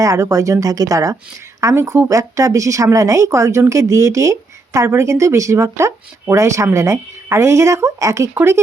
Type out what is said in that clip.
আরও কয়েকজন থাকে তারা। আমি খুব একটা বেশি সামলাই নাই, কয়েকজনকে দিয়ে টিয়ে তারপরে কিন্তু বেশিরভাগটা ওরাই সামলে নেয়। আর এই যে দেখো এক এক করে।